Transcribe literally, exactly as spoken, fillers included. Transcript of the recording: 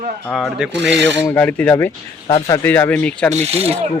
আর দেখুন, এইরকম গাড়িতে যাবে, তার সাথে যাবে mixture machine, screw.